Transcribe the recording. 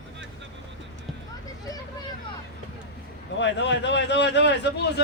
Давай, давай, давай, давай, давай, забув.